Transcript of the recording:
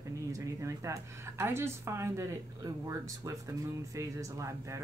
Japanese or anything like that. I just find that it works with the moon phases a lot better.